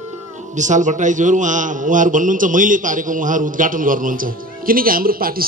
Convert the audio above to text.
विशाल भट्टराईज्यूहरू उहाँहरू भन्नुहुन्छ मैले पारेको, उहाँहरू उद्घाटन गर्नुहुन्छ, किनकि हाम्रो पार्टी।